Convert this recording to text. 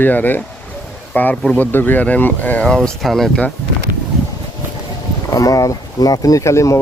বিহারে, পাহাড়পুর বৌদ্ধ বিহারের অবস্থান এটা। আমার নাতনি খালি।